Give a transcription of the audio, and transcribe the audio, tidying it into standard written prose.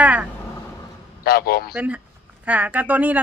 ครับผม เป็นค่ะก็ตัวนี้ละ